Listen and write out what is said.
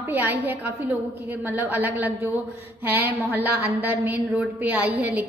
पे आई है काफ़ी लोगों की, मतलब अलग अलग जो है मोहल्ला अंदर मेन रोड पे आई है।